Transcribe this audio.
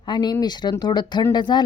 आणि मिश्रण थोडं थंड झालं.